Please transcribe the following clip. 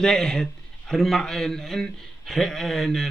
Ahayd arrima in.